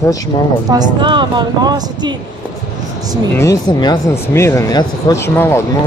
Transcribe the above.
Hoću malo Pa znam, ali malo se ti smiren. Nisam, ja sam smiren, ja se hoću malo odmoriti.